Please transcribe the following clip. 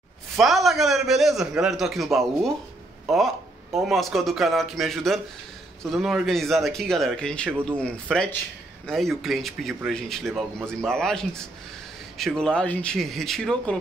Fala, galera, beleza? Galera, tô aqui no baú. Ó, ó o mascote do canal aqui me ajudando. Tô dando uma organizada aqui, galera, que a gente chegou de um frete, né? E o cliente pediu pra gente levar algumas embalagens. Chegou lá, a gente retirou, colocou.